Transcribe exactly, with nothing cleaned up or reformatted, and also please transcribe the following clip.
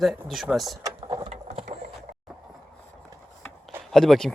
De düşmez. Hadi bakayım.